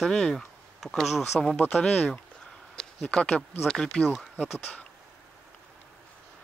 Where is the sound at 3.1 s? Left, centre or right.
Centre.